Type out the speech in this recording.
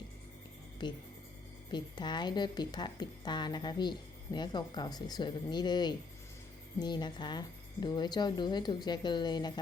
ปิดท้ายด้วยปิดพระปิดตานะคะพี่เนื้อเก่าๆสวยๆแบบนี้เลย นี่นะคะ ดูให้ชอบดูให้ถูกใจกันเลยนะคะ